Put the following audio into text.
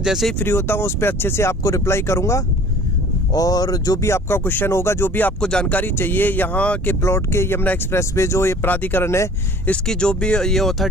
जैसे ही फ्री होता हूँ उस पर अच्छे से आपको रिप्लाई करूँगा और जो भी आपका क्वेश्चन होगा, जो भी आपको जानकारी चाहिए यहाँ के प्लॉट के यमुना एक्सप्रेसवे जो ये प्राधिकरण है इसकी जो भी ये।